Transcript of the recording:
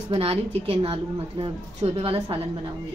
बना रही हूँ चिकन आलू, मतलब शोरबे वाला सालन बनाऊंगी।